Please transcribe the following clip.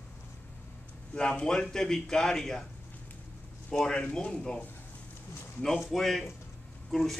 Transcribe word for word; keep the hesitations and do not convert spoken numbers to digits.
La muerte vicaria por el mundo no fue crucificado.